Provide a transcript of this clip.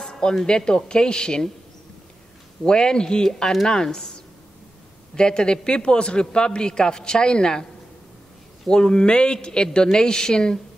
On that occasion, when he announced that the People's Republic of China will make a donation.